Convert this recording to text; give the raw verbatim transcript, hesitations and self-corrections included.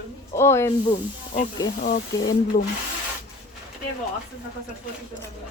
O, en Bloom. Okay okay, en Bloom. Det var som har kostat tvåtusen femhundra.